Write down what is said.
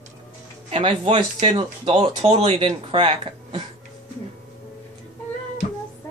And my voice totally didn't crack.